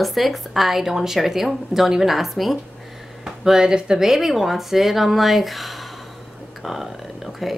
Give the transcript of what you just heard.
Sticks, I don't want to share with you. Don't even ask me. But if the baby wants it, I'm like, oh, God, okay.